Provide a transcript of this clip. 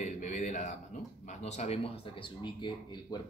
Del bebé de la dama, ¿no? Más no sabemos hasta que se ubique el cuerpo.